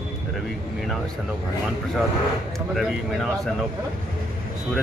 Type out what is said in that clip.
Ravi Meena son of Hanuman Prasad, Ravi Meena son of Suraj.